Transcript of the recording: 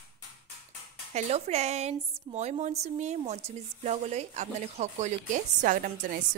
Hello friends, মই মনচুমীয়ে মনচুমিজ ব্লগলৈ আপোনালোক সকলোকে স্বাগতম জনাইছোঁ।